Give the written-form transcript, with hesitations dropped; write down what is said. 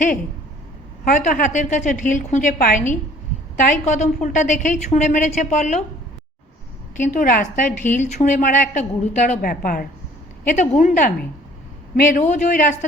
হয়তো হাতের কাছে ঢিল খুঁজে পায়নি, তাই কদম ফুলটা দেখেই ছুঁড়ে মেরেছে পল্লব। কিন্তু রাস্তায় ঢিল ছুঁড়ে মারা একটা গুরুতর ব্যাপার। এ তো গুন্ডামি। মেয়ে রোজ ওই রাস্তা।